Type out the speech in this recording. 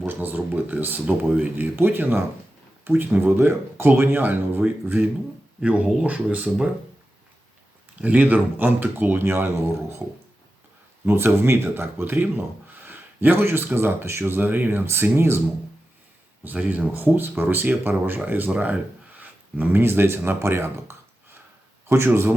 Можна зробити з доповіді Путіна. Путін веде колоніальну війну і оголошує себе лідером антиколоніального руху. Ну, це вміти так потрібно. Я хочу сказати, що за рівнем цинізму, за рівнем хуцпи, Росія переважає Ізраїль, мені здається, на порядок. Хочу звернути.